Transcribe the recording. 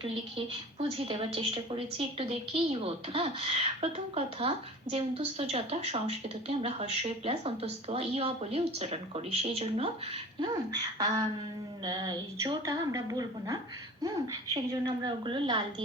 লিখে বুঝিয়ে দেওয়ার চেষ্টা করেছি, একটু দেখি ইয়ত। হ্যাঁ, প্রথম কথা যে অন্তস্থ যটা সংস্কৃততে আমরা হর্ষই প্লাস অন্তস্থ ইয় বলে উচ্চারণ করি, সেই জন্য জোটা আমরা বলবো না। সেই জন্য আমরা ওগুলো লাল দিয়ে।